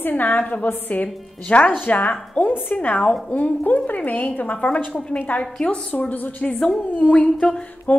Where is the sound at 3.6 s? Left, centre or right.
Left.